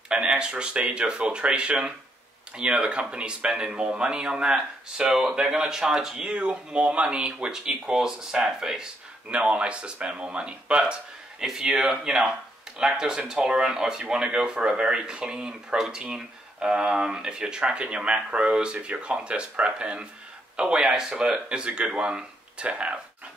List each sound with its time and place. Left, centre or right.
0.1 s speech: centre
9.3 s speech: right